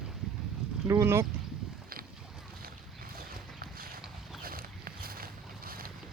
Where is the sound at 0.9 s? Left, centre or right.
Right.